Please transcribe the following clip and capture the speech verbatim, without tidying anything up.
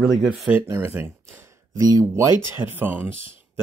Really good fit and everything. The white headphones.